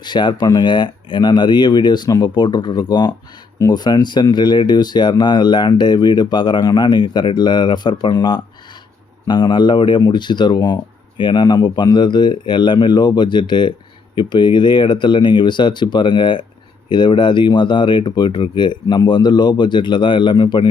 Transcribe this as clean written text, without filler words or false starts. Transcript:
Share பண்ணுங்கள். ஏன்னா நிறைய வீடியோஸ் நம்ம போட்டுட்ருக்கோம். உங்கள் friends and relatives யாருன்னா லேண்டு வீடு பார்க்குறாங்கன்னா நீங்கள் கரெக்டில் ரெஃபர் பண்ணலாம். நாங்கள் நல்லபடியாக முடித்து தருவோம். ஏன்னா நம்ம பண்ணுறது எல்லாமே லோ பட்ஜெட்டு. இப்போ இதே இடத்துல நீங்கள் விசாரித்து பாருங்கள், இதை விட அதிகமாக தான் ரேட்டு போயிட்டுருக்கு. நம்ம வந்து லோ பட்ஜெட்டில் தான் எல்லாமே பண்ணி.